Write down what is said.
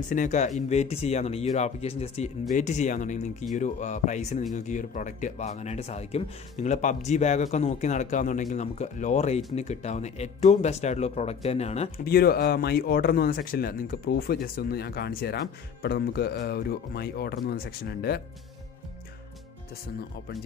ഫ്രണ്ട്സിനെയൊക്കെ invite ചെയ്യാന്നുണ്ടെങ്കിൽ, ഈ ഒരു application just invite ചെയ്യാന്നുണ്ടെങ്കിൽ നിങ്ങൾക്ക് ഈ ഒരു പ്രൈസിന് നിങ്ങൾക്ക് ഈ ഒരു പ്രോഡക്റ്റ് വാങ്ങാനായിട്ട് സാധിക്കും. നിങ്ങൾ PUBG ബാഗൊക്കെ നോക്കി നടക്കുകയാണെന്നുണ്ടെങ്കിൽ നമുക്ക് ലോ റേറ്റിന് കിട്ടാവുന്ന ഏറ്റവും ബെസ്റ്റ് ആയിട്ടുള്ള പ്രോഡക്റ്റ് തന്നെയാണ്. അപ്പോൾ ഈ ഒരു my order എന്ന് പറഞ്ഞ സെക്ഷനിൽ നിങ്ങൾക്ക് പ്രൂഫ് ജസ്റ്റ് ഒന്ന് ഞാൻ കാണിച്ചു തരാം. ഇവിടെ നമുക്ക് ഒരു my order എന്ന് പറഞ്ഞ സെക്ഷൻ ഉണ്ട്. ജസ്റ്റ് ഒന്ന് ഓപ്പൺ.